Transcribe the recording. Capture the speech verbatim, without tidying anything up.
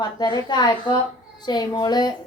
പത്തരയൊക്കെ ആയപ്പോൾ ഷെയ്മോള്.